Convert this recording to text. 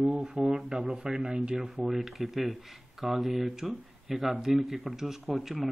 24559048కి అయితే కాల్ చేయొచ్చు. ఇక దీనికి ఇక్కడ చూసుకోవచ్చు.